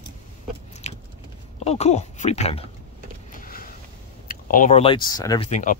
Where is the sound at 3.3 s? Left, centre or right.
Left.